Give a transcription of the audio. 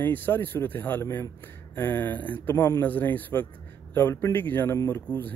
इस सारी सूरत हाल में तमाम नज़रें इस वक्त रावलपिंडी की जानिब मरकूज़।